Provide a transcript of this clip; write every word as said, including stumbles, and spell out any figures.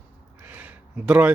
Драйв.